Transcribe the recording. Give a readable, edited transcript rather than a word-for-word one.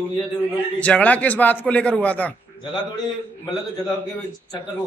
झगड़ा किस बात को लेकर हुआ था? जगह थोड़ी मतलब जगह के चक्कर में।